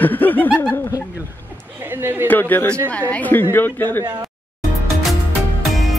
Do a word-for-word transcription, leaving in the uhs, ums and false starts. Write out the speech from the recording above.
Go get her. Go get her.